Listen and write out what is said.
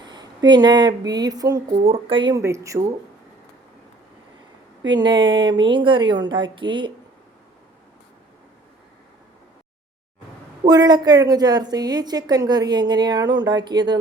പിന്നെ ബീഫും കൂർക്കയും വെച്ചു. പിന്നെ മീൻകറി ഉണ്ടാക്കി. ഉരുളക്കിഴങ്ങ് ചേർത്ത് ഈ ചിക്കൻ കറി എങ്ങനെയാണ് ഉണ്ടാക്കിയത്?